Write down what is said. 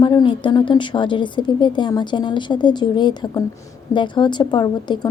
আরও নিত্য নতুন সহজ রেসিপি পেতে আমার চ্যানেলের সাথে জুড়েই থাকুন। দেখা হচ্ছে পরবর্তী কোনো।